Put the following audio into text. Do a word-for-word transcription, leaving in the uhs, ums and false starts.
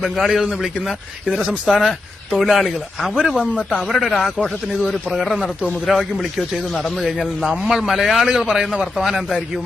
ബംഗാളികൾ എന്ന് വിളിക്കുന്ന ഇതര സംസ്ഥാന തൊഴിലാളികൾ, അവർ വന്നിട്ട് അവരുടെ ഒരു ആഘോഷത്തിന് ഇതൊരു പ്രകടനം നടത്തുകയോ മുദ്രാവാക്യം വിളിക്കുകയോ ചെയ്ത് നടന്നു കഴിഞ്ഞാൽ നമ്മൾ മലയാളികൾ പറയുന്ന വർത്തമാനം എന്തായിരിക്കും?